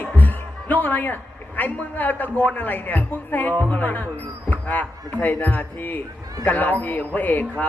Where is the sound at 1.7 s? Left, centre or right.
Left.